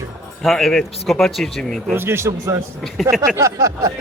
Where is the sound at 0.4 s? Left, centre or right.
Centre.